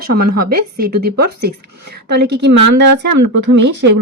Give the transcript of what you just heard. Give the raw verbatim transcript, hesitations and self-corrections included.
সমান হবে c to the power six। তাহলে কি কি মান দেওয়া আছে, আমরা প্রথমেই সেগুলো।